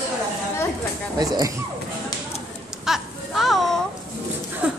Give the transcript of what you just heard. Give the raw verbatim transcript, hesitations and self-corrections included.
Nalaglag ka na. Ay, sorry. Ah, oo.